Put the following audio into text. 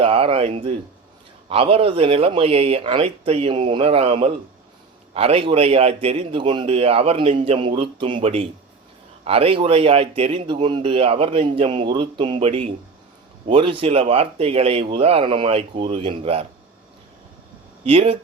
ஆராய்ந்து அவரது நிலைமையை அனைத்தையும் உணராமல் அரைகுறையாய் தெரிந்து கொண்டு அவர் நெஞ்சம் உறுத்தும்படி, அரைகுறையாய் தெரிந்து கொண்டு அவர் நெஞ்சம் உறுத்தும்படி ஒரு சில வார்த்தைகளை உதாரணமாய் கூறுகின்றார். இரு.